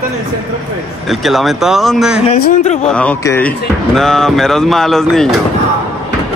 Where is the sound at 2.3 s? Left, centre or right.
Left.